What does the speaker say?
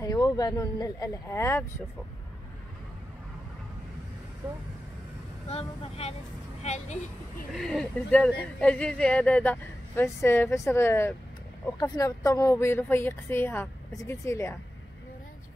ايوا بانوا لنا الالعاب، شوفوا. ماما فرحانة بحالي. اجيتي أنا فاش وقفنا بالطوموبيل وفيقتيها، اش قلتي ليها؟